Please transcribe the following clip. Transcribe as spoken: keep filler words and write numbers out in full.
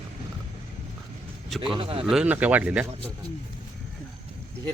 चिक्का लय नक्या वाढलेल्या.